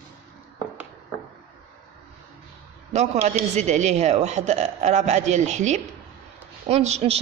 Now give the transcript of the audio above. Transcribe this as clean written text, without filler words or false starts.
Donc غادي نزيد عليه واحد رابعه ديال الحليب.